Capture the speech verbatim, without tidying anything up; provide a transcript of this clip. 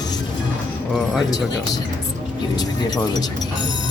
Oo, hadi bakalım. Yakaladık.